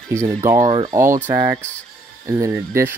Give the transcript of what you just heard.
He's going to guard all attacks, and then in addition,